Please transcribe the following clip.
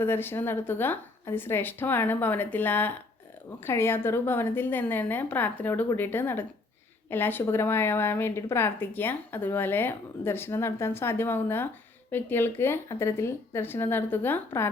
ദർശനം നടത്തുക അതിശ്രേഷ്ഠമാണ്. ഭവനത്തിൽ കഴിയാത്തൊരു ഭവനത്തിൽ നിന്ന് തന്നെ പ്രാർത്ഥനയോട് കൂടിയിട്ട് എല്ലാ ശുഭകരമാവാൻ വേണ്ടിയിട്ട് പ്രാർത്ഥിക്കുക. അതുപോലെ ദർശനം നടത്താൻ സാധ്യമാകുന്ന വ്യക്തികൾക്ക് അത്തരത്തിൽ ദർശനം നടത്തുക.